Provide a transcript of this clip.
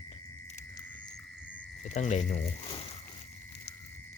ไปตั้งใดหนู